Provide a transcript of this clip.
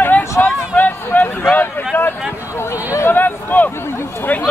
Spread, spread, spread, spread. Let's go.